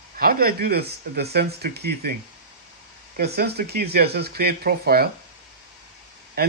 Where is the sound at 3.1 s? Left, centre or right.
Right.